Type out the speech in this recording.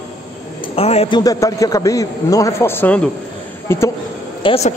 Ah, tem um detalhe que eu acabei não reforçando. Então, essa aqui.